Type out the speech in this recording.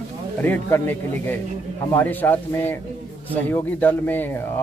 Red करने के लिए गए। हमारे साथ में सहयोगी दल में।